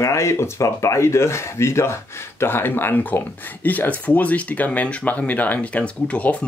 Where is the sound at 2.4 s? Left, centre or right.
Left.